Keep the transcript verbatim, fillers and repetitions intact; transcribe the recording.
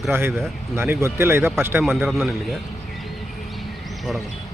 ವಿಗ್ರಹ ಇದೆ. ನನಗೆ ಗೊತ್ತಿಲ್ಲ, ಇದೆ ಫಸ್ಟ್ ಟೈಮ್ ಬಂದಿರೋದು ನಾನು ಇಲ್ಲಿಗೆ. ನೋಡೋಣ.